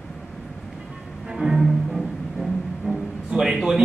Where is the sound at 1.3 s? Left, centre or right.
Centre.